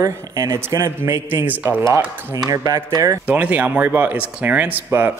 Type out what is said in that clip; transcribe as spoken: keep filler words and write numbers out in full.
And it's gonna make things a lot cleaner back there. The only thing I'm worried about is clearance, but